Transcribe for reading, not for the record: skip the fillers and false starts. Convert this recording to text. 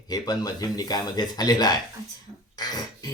हे पण मध्यम निकायामध्ये झालेलं आहे. अच्छा.